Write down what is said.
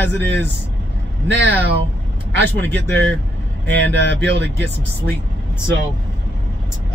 As it is now, I just want to get there and be able to get some sleep. So.